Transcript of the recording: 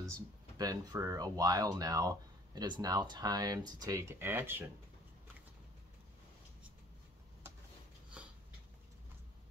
Been for a while now. It is now time to take action.